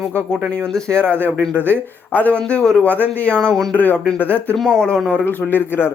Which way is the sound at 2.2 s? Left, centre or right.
Centre.